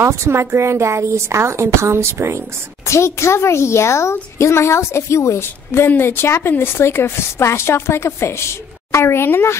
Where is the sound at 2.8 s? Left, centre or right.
Left.